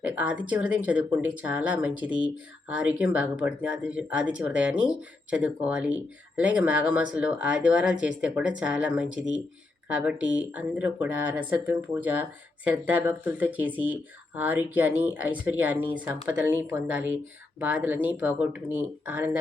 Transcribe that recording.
ఆదిత్య హృదయం చదువుకుంటే చాలా మంచిది, ఆరోగ్యం బాగుపడుతుంది. ఆదిత్య హృదయాన్ని చదువుకోవాలి. అలాగే మాఘమాసంలో ఆదివారాలు చేస్తే కూడా చాలా మంచిది. కాబట్టి అందరూ కూడా రథసప్తమి పూజ శ్రద్ధాభక్తులతో చేసి ఆరోగ్యాన్ని, ఐశ్వర్యాన్ని, సంపదల్ని పొందాలి. బాధలన్నీ పోగొట్టుకుని ఆనందంగా.